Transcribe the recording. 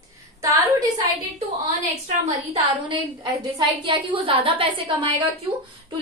Taru decided to earn extra money. Taru ने decide किया कि वो ज्यादा पैसे कमाएगा। क्यों? टू